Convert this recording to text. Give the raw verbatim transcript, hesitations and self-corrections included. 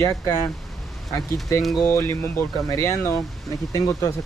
Yaca, aquí tengo limón volkameriano, aquí tengo toda.